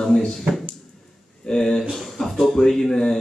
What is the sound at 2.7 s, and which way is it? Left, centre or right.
Speech, centre.